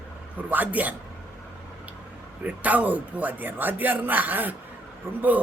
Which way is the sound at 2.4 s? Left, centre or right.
Right.